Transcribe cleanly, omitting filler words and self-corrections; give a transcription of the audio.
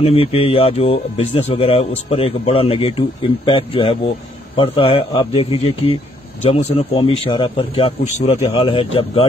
पे या जो बिजनेस वगैरह है उस पर एक बड़ा नेगेटिव इम्पैक्ट जो है वो पड़ता है। आप देख लीजिए कि जम्मू श्रीनगर कौमी शाहरा पर क्या कुछ सूरत हाल है। जब गाड़ी।